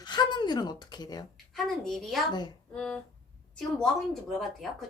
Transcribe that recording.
하는 일은 어떻게 돼요? 하는 일이요? 네. 지금 뭐 하고 있는지 물어봐도 돼요? 그